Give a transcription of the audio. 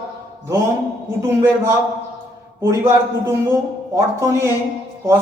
ধন কুটুম্বের ভাব, পরিবার কুটুম্ব অর্থ নিয়ে।